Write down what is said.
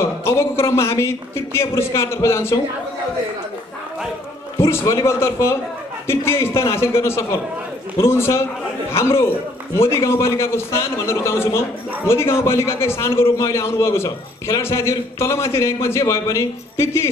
अबको क्रममा हामी तृतीय पुरस्कारतर्फ जान्छौँ। पुरुष भलिबलतर्फ तृतीय स्थान हासिल गर्न सफल हुनुहुन्छ हाम्रो मोदी गाउँपालिकाको शान भन्न रुचाउँछु म। मोदी गाउँपालिकाकै शानको रूपमा अहिले आउनुभएको छ। खेलाडी साथीहरू तलमाथि ऱ्याङ्कमा जे भए पनि तृतीय।